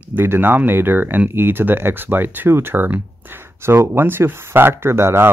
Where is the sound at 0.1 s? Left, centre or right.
Right.